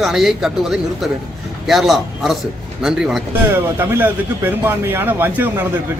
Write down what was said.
அணையை கட்டுவதை நிறுத்த வேண்டும் கேரளா அரசு. நன்றி, வணக்கம். தமிழகத்துக்கு பெரும்பான்மையான வஞ்சகம் நடந்துட்டு இருக்கு.